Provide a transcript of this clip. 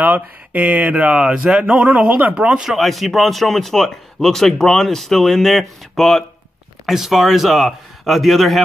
Out. And is that, no, hold on. Braun Strowman. I see Braun Strowman's foot. Looks like Braun is still in there, but as far as the other half